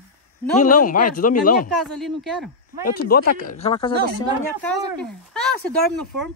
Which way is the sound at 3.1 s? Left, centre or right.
Left.